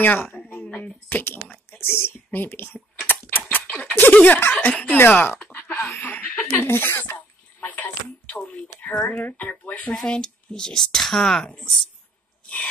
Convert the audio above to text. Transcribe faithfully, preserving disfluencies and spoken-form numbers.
Out, picking like this. Maybe. Yeah. No. Check this out. My cousin told me that her and her boyfriend Boyfriend uses tongues.